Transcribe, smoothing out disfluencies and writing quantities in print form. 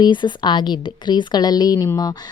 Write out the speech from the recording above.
Creases ಆಗಿದ್ದೆ, ಕ್ರೀಸ್ಗಳಲ್ಲಿ ನಿಮ್ಮ.